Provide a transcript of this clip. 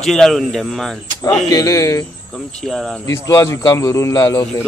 Tu es là, le man. Ah, quelle est Comme tu as là. L'histoire du Cameroun là, alors.